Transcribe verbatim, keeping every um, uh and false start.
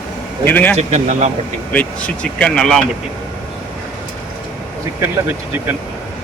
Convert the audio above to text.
இதுங்க? Chicken Nallampatti. Veg chicken Nallampatti. சிக்கனில் veg chicken.